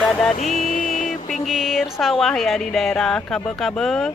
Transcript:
Berada di pinggir sawah ya, di daerah Kabe-Kabe.